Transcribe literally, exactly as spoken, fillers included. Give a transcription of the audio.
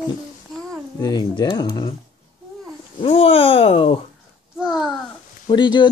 Laying down, huh? Yeah. Whoa! Whoa. What are you doing?